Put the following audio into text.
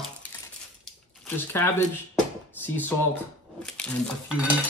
Just cabbage, sea salt, and a few leeks.